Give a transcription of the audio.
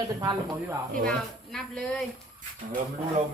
เป็นพันหรือเปล่าพี่บ่าว พี่บ่าวนับเลย เราไม่รู้เรา